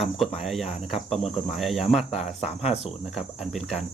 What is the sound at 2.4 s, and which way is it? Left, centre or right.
Speech, left.